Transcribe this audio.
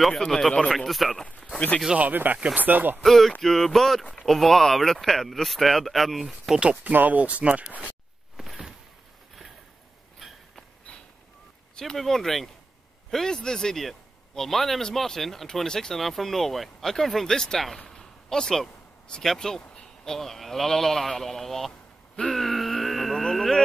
Vi har funnet det perfekte stedet. Hvis ikke så har vi backup-sted, da. Ekeberg! Og hva er vel et penere sted enn på toppen av åsen her? So you'll be wondering, who is this idiot? Well, my name is Martin, I'm 26 and I'm from Norway. I come from this town, Oslo. It's the capital.